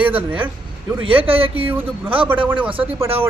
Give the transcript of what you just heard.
ಇವರು ಏಕಾಏಕಿ ಈ ಒಂದು ಗೃಹ ಬಡಾವಣೆ, ವಸತಿ ಬಡಾವಣೆ.